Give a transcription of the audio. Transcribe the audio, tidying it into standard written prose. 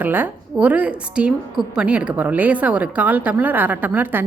ஒரு steam cook பண்ணி எடுக்க போகிறோம். லேசாக ஒரு 1/4 டம்ளர் அரை டம்ளர் தண்ணி.